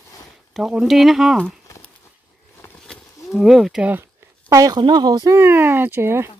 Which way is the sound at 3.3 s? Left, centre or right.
Centre.